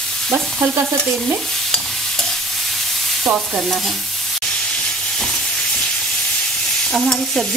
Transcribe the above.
बस हल्का सा तेल में टॉस करना है। अब हमारी सब्ज़ी।